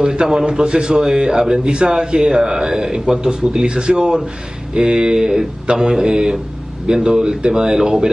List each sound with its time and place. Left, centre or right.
0.0 s a man's voice: right